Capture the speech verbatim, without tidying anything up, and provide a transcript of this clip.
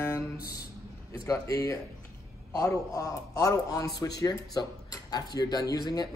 And it's got a auto, uh, auto on switch here. So after you're done using it,